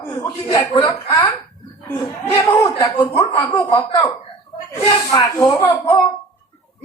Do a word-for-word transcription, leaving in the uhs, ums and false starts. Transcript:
กูขี้เกียจกูรำคาญ แม่มาพูดจากคนพ้นความลูกของเจ้า แม่ปาดโถว่าพ่อ